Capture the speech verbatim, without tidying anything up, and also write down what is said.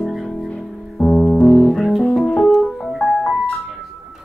(no speech)